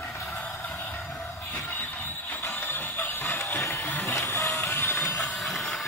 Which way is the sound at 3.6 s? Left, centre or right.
Left.